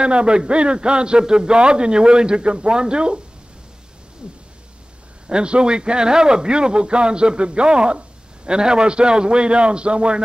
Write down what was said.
Have a greater concept of God than you're willing to conform to. And so we can't have a beautiful concept of God and have ourselves way down somewhere.